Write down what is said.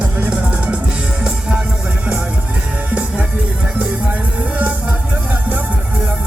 ก็ยังไม่ได้วันนี้ข้าก็ยังไม่ได้วันนี้แท็กซี่แท็กซี่ไปเรือขาดเยอะขาดเยอะเพื่อเครื่อง